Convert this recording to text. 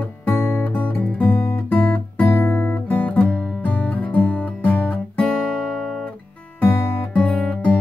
(no speech)